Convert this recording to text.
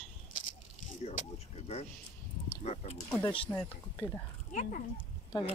Яблочко, да? Удачно это купили.